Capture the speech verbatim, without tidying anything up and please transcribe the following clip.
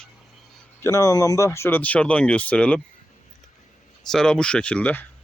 Genel anlamda şöyle dışarıdan gösterelim. Sera bu şekilde.